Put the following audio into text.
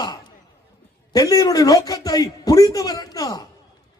டெல்லியினுடைய நோக்கத்தை புரிந்தவர் அண்ணா.